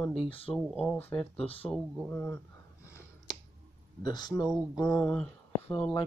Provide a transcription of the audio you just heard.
They so off after so gone. The snow gone. Felt like.